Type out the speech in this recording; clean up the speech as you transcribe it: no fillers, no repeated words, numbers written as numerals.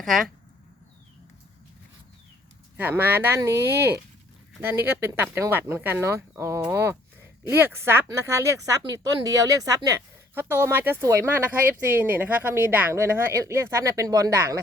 คะ ค่ะมาด้านนี้ ด้านนี้ก็เป็นตับจังหวัดเหมือนกันเนาะอ๋อเรียกทรัพย์นะคะ เรียกทรัพย์มีต้นเดียวเรียกทรัพย์เนี่ยเขาโตมาจะสวยมากนะคะ FC นี่นะคะเขามีด่างด้วยนะคะเรียกทรัพย์เนี่ยเป็นบอลด่างนะ